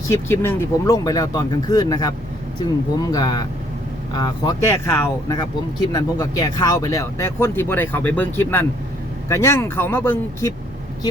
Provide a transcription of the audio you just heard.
คลิปคลิปหนึ่งที่ผมลงไปแล้วตอนกลางคืนนะครับ ซึ่งผมก็ ขอแก้ข่าวนะครับ ผมคลิปนั้นผมก็แก้ข่าวไปแล้ว แต่คนที่บ่ได้เข้าไปเบิ่งคลิปนั้น ก็ยังเข้ามาเบิ่งคลิป